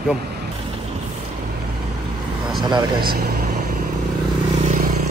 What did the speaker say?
Jom. Nah, sana guys.